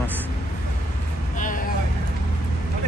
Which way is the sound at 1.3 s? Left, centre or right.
Left.